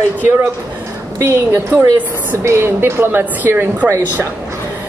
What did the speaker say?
Europe, being tourists, being diplomats here in Croatia.